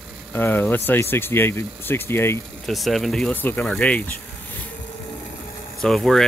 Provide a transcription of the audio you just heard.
Let's say 68 to 70. Let's look on our gauge. So if we're